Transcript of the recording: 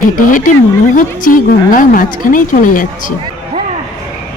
হেঁটে হেঁটে মনে হচ্ছে গঙ্গার মাঝখানেই চলে যাচ্ছি।